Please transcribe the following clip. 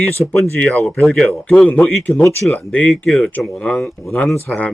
이 스펀지하고 별개로 이렇게 노출 안 돼 있게 좀 원하는 사람.